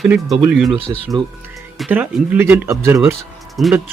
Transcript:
Infinite bubble యూనివర్సెస్లో ఇతర intelligent observers ఉండొచ్చు.